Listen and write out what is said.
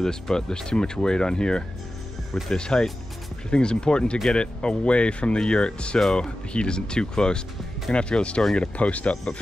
This, but there's too much weight on here with this height. I think it's important to get it away from the yurt so the heat isn't too close. I'm gonna have to go to the store and get a post up, but